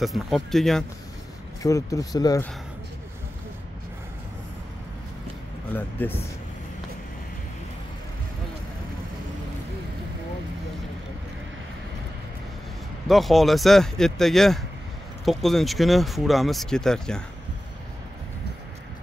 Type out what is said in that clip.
Olib kelgan. Ko'rib turibsizlar. Молодец. Xudo xohlasa ertaga 9-kuni furamiz ketar ekan.